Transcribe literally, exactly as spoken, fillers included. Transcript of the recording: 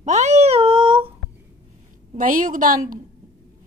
बायू बायू दांत।